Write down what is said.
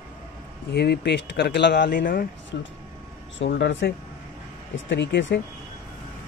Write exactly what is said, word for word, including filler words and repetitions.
ये भी पेस्ट करके लगा लेना है शोल्डर से इस तरीके से।